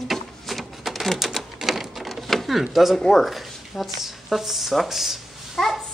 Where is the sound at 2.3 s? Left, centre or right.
Centre.